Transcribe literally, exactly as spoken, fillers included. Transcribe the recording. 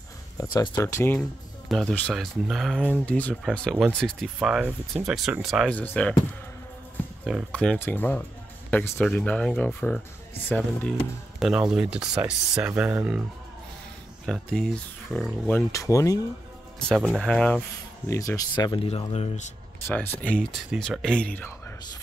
That's size thirteen. Another size nine. These are priced at one sixty-five. It seems like certain sizes there, they're clearancing them out. Size thirty-nine go for seventy. Then all the way to size seven. Got these for one twenty. Seven and a half. These are seventy dollars. Size eight. These are eighty dollars.